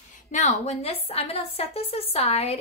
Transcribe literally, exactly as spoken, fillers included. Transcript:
Now, when this, I'm gonna set this aside.